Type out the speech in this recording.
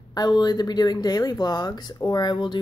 I will either be doing daily vlogs or I will do